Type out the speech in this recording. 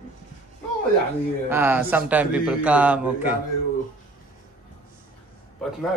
No, يعني Ah, sometime people come, okay. يعني, but now.